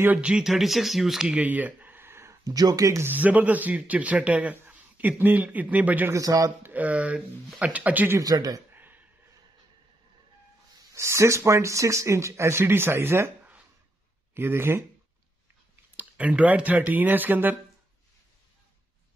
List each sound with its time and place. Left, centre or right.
0.4 s speech: centre
1.3 s a sound: right
2.4 s speech: right
3.0 s a man's voice: right
6.1 s speech: right
6.6 s a man's voice: right
8.2 s a man's voice: right
8.7 s a sound: right
11.0 s speech: right
14.3 s speech: right
16.0 s a man's voice: right